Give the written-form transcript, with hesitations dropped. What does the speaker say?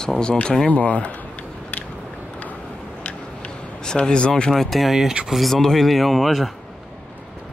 Solzão tá indo embora. Essa é a visão que nós tem aí, tipo, visão do Rei Leão, manja?